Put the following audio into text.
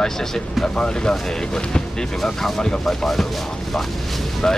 来，谢谢，来帮你个下过，你边啊空啊，你个拜拜落啊，来。来。